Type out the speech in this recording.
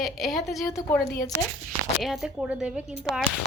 এ হাতে যেহেতু করে দিয়েছে, এ হাতে করে দেবে, কিন্তু আর।